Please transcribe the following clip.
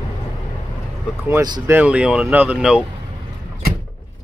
But coincidentally, on another note,